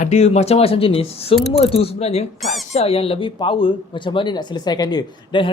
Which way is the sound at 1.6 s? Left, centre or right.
Centre.